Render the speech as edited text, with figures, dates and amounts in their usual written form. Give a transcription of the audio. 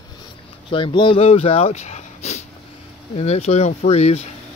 So I can blow those out and so they don't freeze.